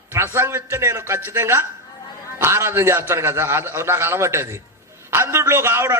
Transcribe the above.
ప్రసంగం ఇస్తే నేను ఖచ్చితంగా ఆరాధన చేస్తాను కదా, నాకు అలవాటు అది. అందులో ఒక ఆవిడ.